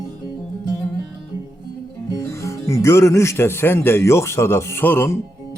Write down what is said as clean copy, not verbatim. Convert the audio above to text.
Görünüşte sende yoksa da sorun.